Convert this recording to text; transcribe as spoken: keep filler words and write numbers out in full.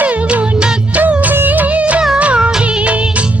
உனக்கு வேறாவேன்.